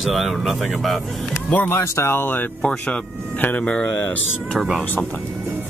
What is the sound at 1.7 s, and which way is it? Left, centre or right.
Speech, left.